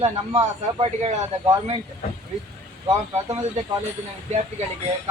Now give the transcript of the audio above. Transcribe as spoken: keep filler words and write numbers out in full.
ನಮ್ಮ ಸಹಪಾಠಿಗಳಾದ ಗೌರ್ಮೆಂಟ್ ಪ್ರಥಮ ದರ್ಜೆ ಕಾಲೇಜಿನ ವಿದ್ಯಾರ್ಥಿಗಳಿಗೆ.